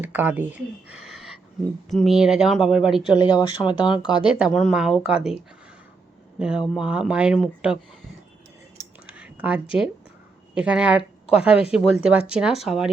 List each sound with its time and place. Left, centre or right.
0.0 s a woman's voice: centre
3.2 s speech: centre
4.4 s a woman's voice: centre
6.4 s a woman's voice: centre
9.0 s a sound: centre
10.5 s a woman's voice: centre